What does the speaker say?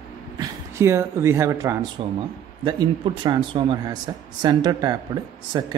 Here we have a transformer. The input transformer has a center tapped secondary.